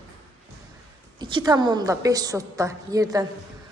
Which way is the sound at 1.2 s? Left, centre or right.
Centre.